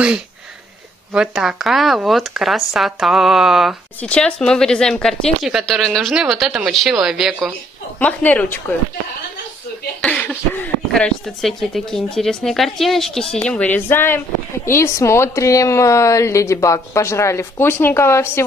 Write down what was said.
Вот такая вот красота. Сейчас мы вырезаем картинки, которые нужны вот этому человеку. Махни ручкою. Короче, тут всякие такие интересные картиночки. Сидим, вырезаем и смотрим Леди Баг. Пожрали вкусненького всего.